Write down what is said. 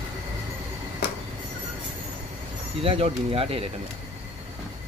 ကျည်ဆန်ကျွန်တော်ဒီနေရာထည့်တယ်ခင်ဗျ။